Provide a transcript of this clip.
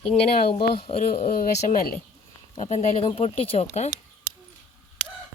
ഇങ്ങനെ ആകുമ്പോൾ ഒരു വിഷമല്ലേ. അപ്പോൾ എന്തായാലും ഇതൊന്ന് പൊട്ടിച്ച് നോക്കാം.